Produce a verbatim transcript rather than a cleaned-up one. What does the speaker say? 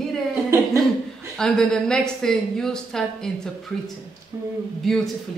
And then the next thing, you start interpreting Mm. beautifully.